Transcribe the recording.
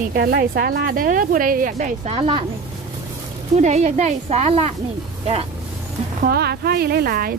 นี่ก็ไร้สาระเด้อ ผู้ใดอยากได้สาระนี่ ผู้ใดอยากได้สาระนี่ก็ขออภัยหลายๆ